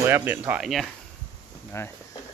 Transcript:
Ép điện thoại nhé. Đây.